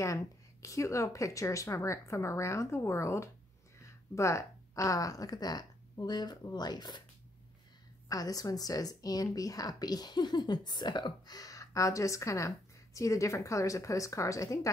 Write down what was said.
Again, cute little pictures from around the world, but look at that. Live life. This one says, and be happy. So I'll just kind of see the different colors of postcards. I think